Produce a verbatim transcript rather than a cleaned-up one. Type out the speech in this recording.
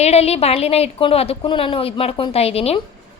ಸೈಡಲ್ಲಿ ಬಾಣಲಿನ ಇಟ್ಕೊಂಡು ಅದಕ್ಕೂ ನಾನು ಇದು ಮಾಡ್ಕೊತಾ ಇದ್ದೀನಿ.